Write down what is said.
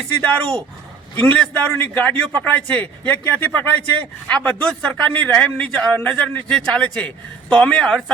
દેશી દારૂ, ઇંગ્લિશ દારૂની ગાડીઓ પકડાય છે. એ ક્યાંથી પકડાય છે? આ બધું જ સરકારની રહેમ નજર નીચે ચાલે છે. તો અમે હર